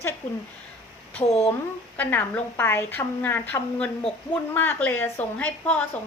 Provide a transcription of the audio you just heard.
ใช่คุณ โถมกระหน่ำลงไปทำงานทำเงินหมกมุ่นมากเลยส่งให้พ่อส่ง